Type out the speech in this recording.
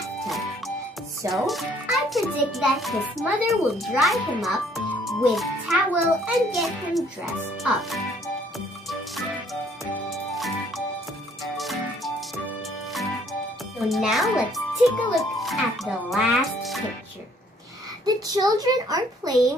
So, I predict that his mother will dry him up with towel and get him dressed up. So now let's take a look at the last picture. The children are playing.